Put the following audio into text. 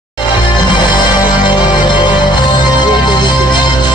(no speech)